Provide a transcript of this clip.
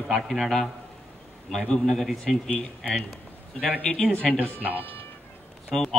Kakinada, Mahbubnagar recently, and so there are 18 centers now. So